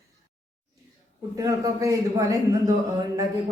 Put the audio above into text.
കുട്ടികൾക്കൊക്കെ ഇതുപോലെ ഇന്നും ഉണ്ടാക്കി.